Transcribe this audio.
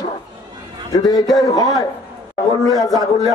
যদি এটাই হয়, জাগরলে।